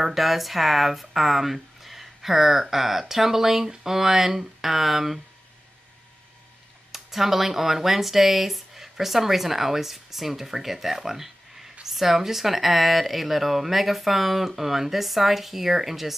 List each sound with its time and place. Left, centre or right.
0.0 s speech: centre
6.9 s speech: centre